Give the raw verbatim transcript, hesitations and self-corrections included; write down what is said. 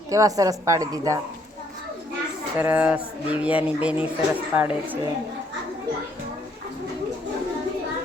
કેવા સરસ પાડી દીધા. સરસ. દિવ્યાની બેની સરસ પાડે છે.